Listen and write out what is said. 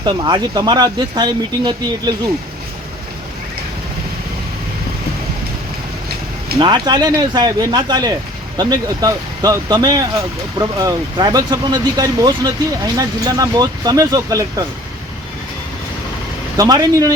આજે તમારા અધ્યક્ષ સ્થાને મિટિંગ હતી એટલે શું ના ચાલે ને સાહેબ? એ ના ચાલે. તમે ટ્રાઇબલ સબન અધિકારી બોસ નથી? અહીંના જિલ્લાના બોસ તમે છો, કલેક્ટર. તમારે નિર્ણય.